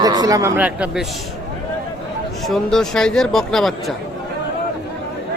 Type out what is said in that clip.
দেখছিলাম আমরা একটা বেশ সুন্দর সাইজের বকনা বাচ্চা।